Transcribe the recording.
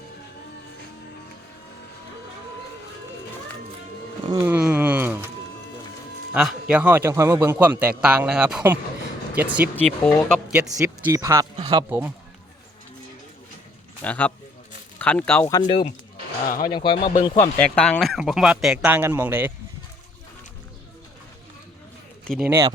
อ่ะเดี๋ยวเราจังค่อยมาเบิ่งความแตกต่างนะครับผม 70 G Pro กับ 70 G Plus นะครับผม นะครับ คันเก่าคันเดิมเราจังค่อยมาเบิ่งความแตกต่างนะ ผมว่าแตกต่างกันหม่องใด ที่นี่แน่